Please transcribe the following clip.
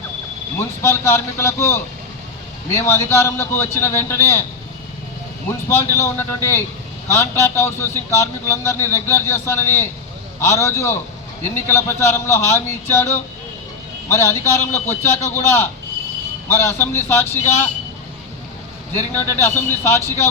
Municipal కార్మికులకు మేము అధికారంలోకి వచ్చిన వెంటనే మున్సిపాలిటీలో ఉన్నటువంటి కాంట్రాక్ట్ అవుట్సోర్సింగ్ కార్మికులందరినీ రెగ్యులర్ చేస్తానని ఆ రోజు ఎన్నికల ప్రచారంలో హామీ ఇచ్చాడు. మరి అధికారంలోకి వచ్చాక కూడా మరి అసెంబ్లీ సాక్షిగా జరిగినటువంటి అసెంబ్లీ సాక్షిగా.